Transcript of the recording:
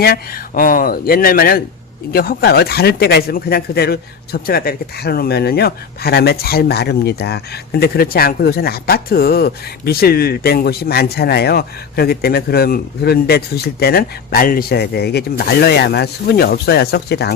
그냥 옛날 마냥 이게 헛가 다를 때가 있으면 그냥 그대로 접시 갖다 이렇게 달아놓으면은요 바람에 잘 마릅니다. 근데 그렇지 않고 요새는 아파트 밀실된 곳이 많잖아요. 그렇기 때문에 그런데 두실 때는 말르셔야 돼요. 이게 좀 말라야만 수분이 없어야 썩질 않고.